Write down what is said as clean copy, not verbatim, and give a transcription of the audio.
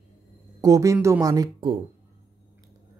Gobinda Manikya.